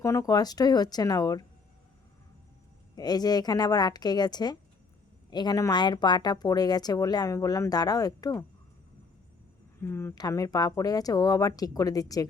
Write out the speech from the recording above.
কোনো কষ্টই হচ্ছে না ওর। এই যে এখানে আবার আটকে গেছে, এখানে মায়ের পাটা পড়ে গেছে বলে আমি বললাম দাঁড়াও একটু, ঠাম্মির পা পড়ে গেছে, ও আবার ঠিক করে দিচ্ছে।